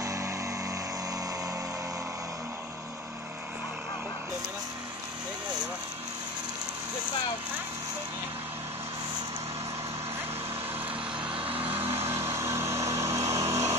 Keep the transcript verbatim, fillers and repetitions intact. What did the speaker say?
ลงได้ปะ เช็คเลยได้ปะ ขึ้นเปล่า